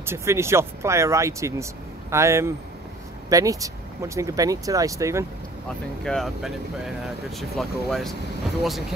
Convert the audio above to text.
To finish off player ratings, Bennett, what do you think of Bennett today, Stephen? I think Bennett put in a good shift like always. If it wasn't